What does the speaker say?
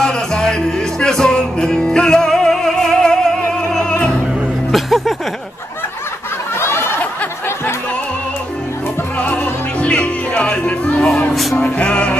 Der Seite ist mir sonnenklar. Blond und braun, ich liebe alle Frauen, mein Herz.